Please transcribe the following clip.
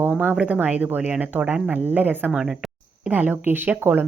രോമാവൃതമായതുപോലെയാണ്. തൊടാൻ നല്ല രസമാണ് കേട്ടോ. ഇത് അലോക്കേഷ്യ.